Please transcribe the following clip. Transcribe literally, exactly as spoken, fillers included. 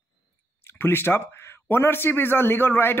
Full stop. Ownership is a legal right.